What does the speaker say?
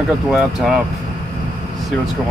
I got the laptop, see what's going